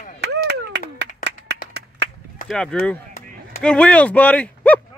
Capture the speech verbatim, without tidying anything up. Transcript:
Good job, Drew. Good wheels, buddy. Woo!